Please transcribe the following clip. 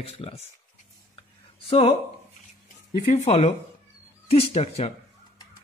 Next class. So if you follow this structure.